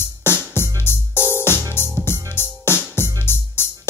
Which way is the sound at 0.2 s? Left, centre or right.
Left.